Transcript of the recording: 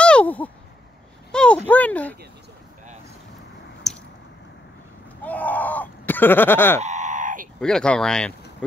Oh! Oh, Brenda! We got to call Ryan. We